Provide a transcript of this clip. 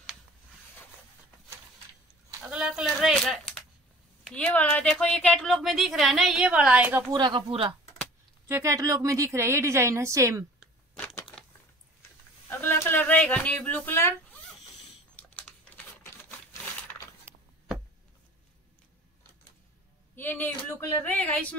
अगला कलर रहेगा ये वाला, देखो ये कैटलॉग में दिख रहा है ना, ये वाला आएगा पूरा का पूरा जो कैटलॉग में दिख रहा है, ये डिजाइन है सेम। अगला कलर रहेगा navy blue colour. ये navy blue colour रहेगा, इसमें।